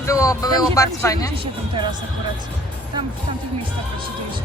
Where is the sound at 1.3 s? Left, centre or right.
Centre.